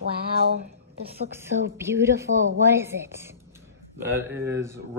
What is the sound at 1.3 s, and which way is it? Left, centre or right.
Speech, centre.